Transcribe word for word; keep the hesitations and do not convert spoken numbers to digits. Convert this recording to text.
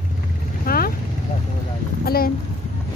Ha? Alin?